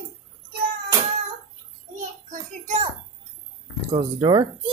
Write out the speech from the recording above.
Close your door. Close the door?